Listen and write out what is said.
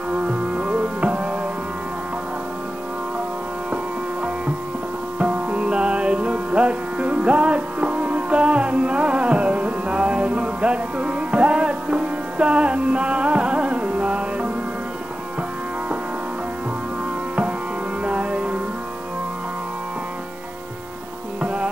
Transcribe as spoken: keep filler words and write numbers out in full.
नैन घट घट तना, नैन घट घट तना, नैन नैन।